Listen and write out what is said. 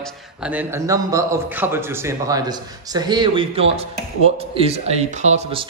And then a number of cupboards you're seeing behind us. So here we've got what is a part of a